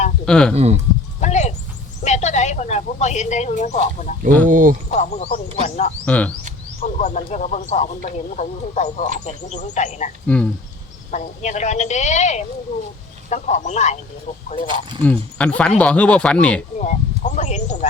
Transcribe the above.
เออ อืม มันเลขแม่ตัวใดเพิ่นน่ะผมบ่เห็นได้อยู่ยังท้องเพิ่นน่ะ โอ้ ท้องมันก็คนอ้วนเนาะ เออ คนอ้วนมันก็เบิ่งท้องมันบ่เห็นมันก็อยู่ข้างใต้ท้องเป็นมันอยู่ข้างใต้น่ะ อืม มันเฮียก็ว่านั่นเด้มันอยู่น้ำท้องมันง่ายเด้ลูกเขาเลยว่า อืมอันฝันบอกคือบ่ฝันนี่ เนี่ยผมบ่เห็นเพิ่นว่า